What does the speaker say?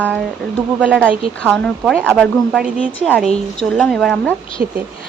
আর দুপুরবেলা রাইকে খাওয়ানোর পরে আবার ঘুম পাড়িয়ে দিয়েছি। আর এই চললাম এবার আমরা খেতে।